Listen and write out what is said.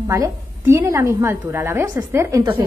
¿Vale? Tiene la misma altura, ¿la ves, Esther? Entonces,